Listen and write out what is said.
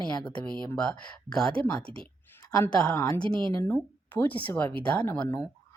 ಆಗುತ್ತವೆ ಎಂಬ ಗಾದೆ ಮಾತಿದೆ. ಅಂತಹ ಆಂಜನೇಯನನ್ನು ಪೂಜಿಸುವ ವಿಧಾನವನ್ನು.